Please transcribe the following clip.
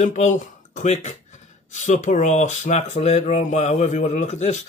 Simple, quick supper or snack for later on, however you want to look at this.